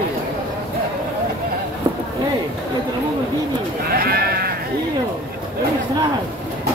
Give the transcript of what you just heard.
Hei, dia tidak mau begini. Iyo, istirahat.